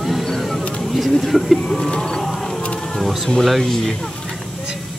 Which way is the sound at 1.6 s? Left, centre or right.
Left.